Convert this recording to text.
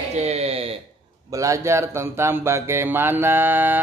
Belajar tentang bagaimana.